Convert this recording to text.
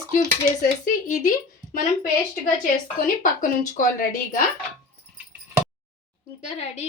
Cubes వేసేసి ఇది మనం పేస్ట్గా చేసుకొని పక్కన ఉంచుకోవాలి రెడీగా. ఇంకా రెడీ.